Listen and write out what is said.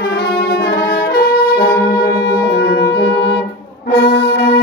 (no speech)